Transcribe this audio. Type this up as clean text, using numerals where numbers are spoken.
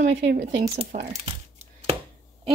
Of my favorite things so far.